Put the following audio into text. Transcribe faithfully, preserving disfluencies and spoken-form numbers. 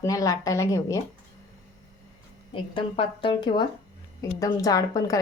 लाटायला घेऊया. एकदम पातळ किंवा एकदम जाड पण करायचं.